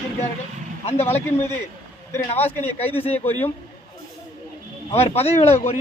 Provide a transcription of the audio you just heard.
இருக்கிறார்கள். அந்த வழக்கின் மீது திரு நவாஸ்கனியை கைது செய்ய கோரியும் அவர் பதவி விலக கோரியும்.